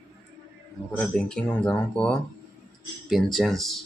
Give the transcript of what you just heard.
Pura banking along dampo, PIN change.